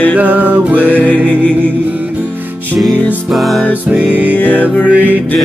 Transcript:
Away. She inspires me every day.